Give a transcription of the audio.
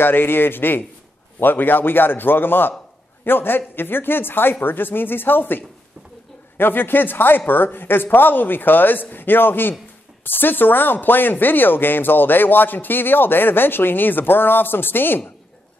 Got ADHD. What we got to drug him up. You know, that if your kid's hyper, it just means he's healthy. You know, if your kid's hyper, it's probably because, you know, he sits around playing video games all day, watching TV all day, and eventually he needs to burn off some steam.